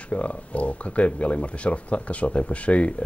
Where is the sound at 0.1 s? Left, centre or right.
Left.